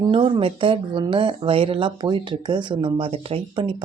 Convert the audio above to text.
இன்னொரு மெத்தட் ஒன்று வைரலாக போயிட்டுருக்கு. ஸோ நம்ம அதை ட்ரை பண்ணி.